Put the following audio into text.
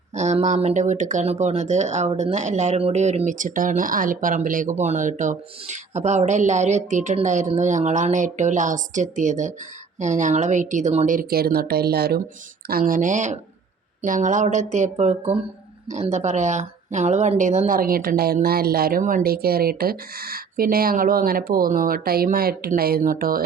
മാമൻ്റെ വീട്ടിലേക്കാണ് പോണത്. അവിടുന്ന് എല്ലാവരും കൂടി ഒരുമിച്ചിട്ടാണ് ആലിപ്പറമ്പിലേക്ക് പോണത് കേട്ടോ. അപ്പോൾ അവിടെ എല്ലാവരും എത്തിയിട്ടുണ്ടായിരുന്നു. ഞങ്ങളാണ് ഏറ്റവും ലാസ്റ്റ് എത്തിയത്. ഞങ്ങളെ വെയിറ്റ് ചെയ്തും കൊണ്ടിരിക്കുകയായിരുന്നു കേട്ടോ എല്ലാവരും. അങ്ങനെ ഞങ്ങളവിടെ എത്തിയപ്പോഴേക്കും എന്താ പറയുക, ഞങ്ങൾ വണ്ടിയിൽ നിന്ന് ഇറങ്ങിയിട്ടുണ്ടായിരുന്നു. എല്ലാവരും വണ്ടി കയറിയിട്ട് പിന്നെ ഞങ്ങളും അങ്ങനെ പോന്നു. ടൈം ആയിട്ടുണ്ടായിരുന്നു കേട്ടോ.